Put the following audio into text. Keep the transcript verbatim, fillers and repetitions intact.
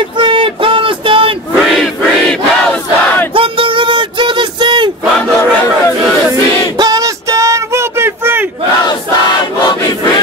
Free Palestine! Free, free Palestine! From the river to the sea! From the river to the sea! Palestine will be free! Palestine will be free!